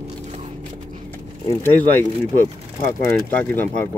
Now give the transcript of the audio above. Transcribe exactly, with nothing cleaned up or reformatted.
It tastes like you put popcorn, Takis on popcorn.